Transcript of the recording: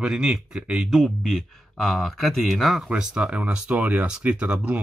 Paperinik e i dubbi a catena. Questa è una storia scritta da Bruno